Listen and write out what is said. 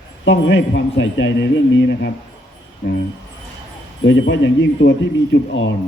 ต้องให้ความใส่ใจในเรื่องนี้นะครับ นะ โดยเฉพาะอย่างยิ่งตัวที่มีจุดอ่อน